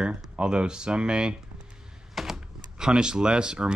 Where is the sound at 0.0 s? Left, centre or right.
Right.